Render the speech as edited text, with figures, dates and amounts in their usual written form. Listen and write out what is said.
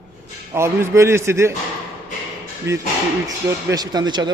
Abimiz böyle istedi. 1, 2, 3, 4, 5, bir tane de içeride.